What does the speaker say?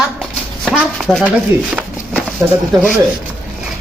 টাকাটা কি? টাকা দিতে হবে?